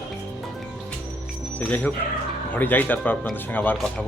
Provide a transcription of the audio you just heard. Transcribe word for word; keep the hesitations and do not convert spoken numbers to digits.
তো যাই হোক, ঘরে যাই, তারপর আপনাদের সঙ্গে আবার কথা।